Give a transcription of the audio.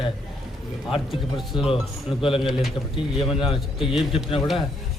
ఆర్థిక పరిస్థితులు అనుకూలంగా లేదు కాబట్టి ఏమైనా చెప్తే ఏం చెప్పినా కూడా.